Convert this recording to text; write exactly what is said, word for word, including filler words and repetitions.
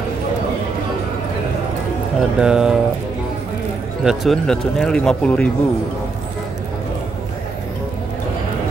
Ada Datsun, Datsunnya lima puluh ribu.